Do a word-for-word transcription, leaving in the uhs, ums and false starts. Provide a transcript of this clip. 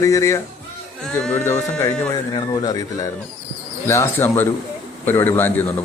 ചെറിയ ചെറിയ ഒരു ദിവസം കഴിഞ്ഞു പോയത് എങ്ങനെയാണെന്ന് പോലും അറിയത്തില്ലായിരുന്നു. ലാസ്റ്റ് നമ്മളൊരു പരിപാടി പ്ലാൻ ചെയ്യുന്നുണ്ട്.